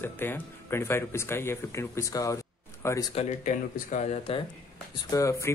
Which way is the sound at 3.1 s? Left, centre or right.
Left.